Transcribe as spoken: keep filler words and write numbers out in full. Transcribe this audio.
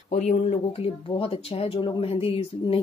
और ये उन लोगों के लिए बहुत अच्छा है जो लोग मेहंदी यूज़ नहीं।